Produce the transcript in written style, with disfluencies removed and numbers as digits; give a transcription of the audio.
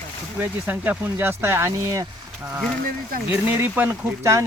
फुटव्याची संख्या पण जास्त आहे आणि गिरनेरी पण खूप छान.